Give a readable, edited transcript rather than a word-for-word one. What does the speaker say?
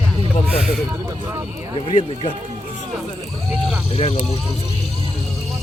Не болтаю. Я вредный, гадкий. Реально муж русский.